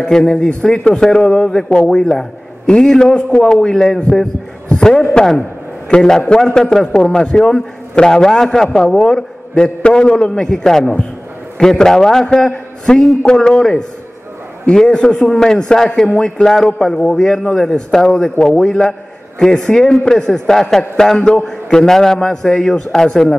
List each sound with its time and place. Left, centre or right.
0.0 s a man's voice: centre